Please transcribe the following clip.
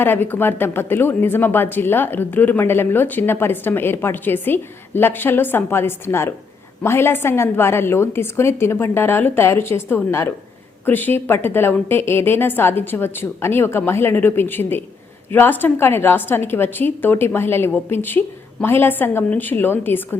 రవికుమార్ దంపతులు నిజామాబాద్ జిల్లా రుద్రూరు మండలంలో చిన్న పరిశ్రమ ఏర్పాటు చేసి లక్షల్లో సంపాదిస్తున్నారు. మహిళా సంఘం ద్వారా లోన్ తీసుకుని తినుబండారాలు తయారు చేస్తూ ఉన్నారు. కృషి, పట్టుదల ఉంటే ఏదైనా సాధించవచ్చు అని ఒక మహిళ నిరూపించింది. రాష్ట్రం కాని రాష్ట్రానికి వచ్చి తోటి మహిళల్ని ఒప్పించి మహిళా సంఘం నుంచి లోన్ తీసుకుంది.